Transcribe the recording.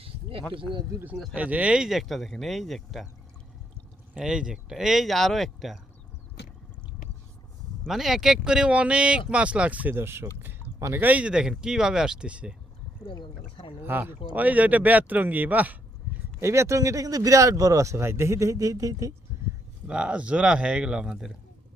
এই যে একটা দেখেন, এই যে একটা, এই যে একটা, এই যে আরো একটা, মানে এক এক করে অনেক মাছ লাগছে দর্শক, অনেক। এই যে দেখেন কিভাবে আসতেছে। হ্যাঁ, ওই যে ওইটা বেতরঙ্গি, বাহ, এই বেতরঙ্গিটা কিন্তু বিরাট বড় আছে ভাই। দেখি দেখি দেখি দেখি দেখি, বাহ, জোড়া হয়ে গেল আমাদের।